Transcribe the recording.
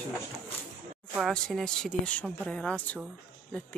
شوفوا عاوتاني هادشي ديال الشومبريرات و.